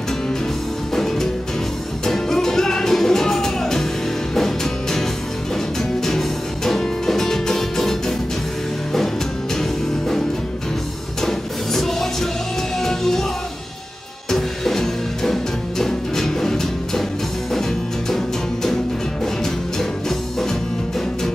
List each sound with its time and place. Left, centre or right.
0.9 s music: centre
5.8 s music: centre
9.6 s music: centre
11.2 s music: centre
14.3 s music: centre
18.1 s music: centre